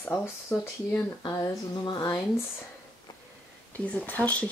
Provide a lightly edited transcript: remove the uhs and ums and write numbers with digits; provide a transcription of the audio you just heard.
Aussortieren, also Nummer 1, diese Tasche.